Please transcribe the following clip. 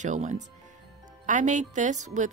Ones. I made this with